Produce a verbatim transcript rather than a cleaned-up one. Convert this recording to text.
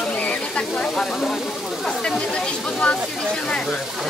Jste mě totiž odhlásili, že ne.